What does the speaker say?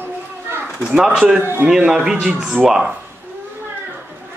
Znaczy nienawidzić zła.